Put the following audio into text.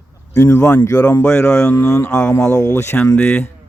Ünvan Goranboy rayonunun Ağmalıoğlu kəndi.